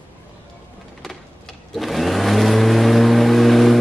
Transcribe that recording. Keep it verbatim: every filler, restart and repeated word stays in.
(no speech)